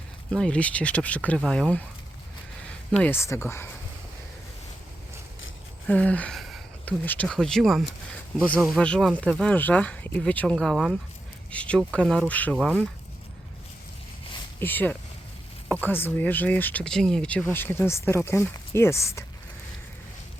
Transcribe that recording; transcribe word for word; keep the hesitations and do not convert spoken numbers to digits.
No i liście jeszcze przykrywają. No jest tego. E, tu jeszcze chodziłam, bo zauważyłam te węże i wyciągałam. Ściółkę naruszyłam. I się okazuje, że jeszcze gdzieniegdzie właśnie ten styropian jest.